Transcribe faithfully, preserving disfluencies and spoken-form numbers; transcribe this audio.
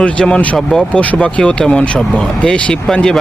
যেমন সভ্য, পশু পাখিও তেমন সভ্য। এই শিম্পাঞ্জি।